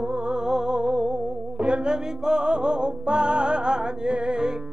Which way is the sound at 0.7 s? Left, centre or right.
Right.